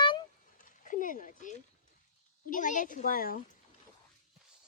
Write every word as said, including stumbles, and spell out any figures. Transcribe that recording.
큰일 나지. 우리 완전 죽어요.